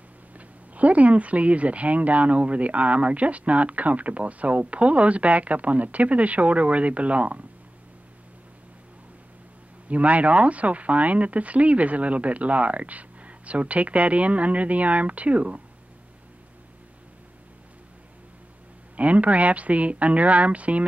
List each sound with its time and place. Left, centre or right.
0.3 s speech: right
9.8 s speech: right
18.9 s speech: right